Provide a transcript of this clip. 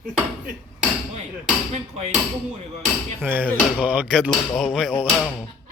โอ้ย แม่นข่อยบ่ฮู้นี่ก็แก๊ส เนี่ย เขาเอาแก๊สล้นออกไม่ออกแล้ว